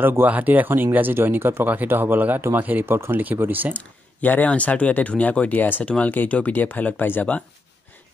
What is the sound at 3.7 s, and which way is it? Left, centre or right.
Speech, left.